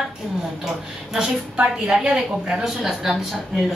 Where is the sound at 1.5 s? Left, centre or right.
Centre.